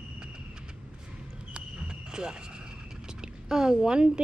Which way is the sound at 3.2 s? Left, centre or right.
Centre.